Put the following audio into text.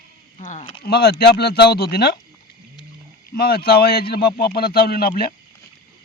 हा. मग ते आपल्याला चावत होती ना, मग चावा यायची ना बाप्पा आपल्याला चावली ना आपल्या.